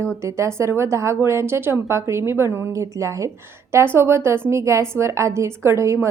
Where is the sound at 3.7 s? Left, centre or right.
Right.